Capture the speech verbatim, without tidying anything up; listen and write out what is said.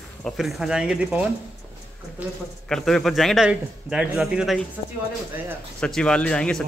और फिर कहाँ जाएंगे दीपवन? कर्तव्य पर। कर्तव्य पर जाएंगे डायरेक्ट, डायरेक्ट जाती रहता ही। सचिवालय बताया। सचिवालय जाएंगे।